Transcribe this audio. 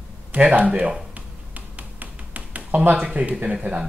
That 안 돼요. 컴마 찍혀 있기 때문에 that 안.